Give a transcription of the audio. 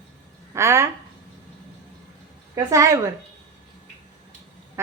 हा, कसं आहे बरं?